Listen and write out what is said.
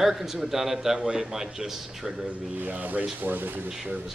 Americans who had done it. That way it might just trigger the race war that he was sure was